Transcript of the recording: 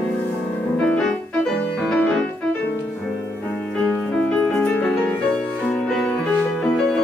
(no speech)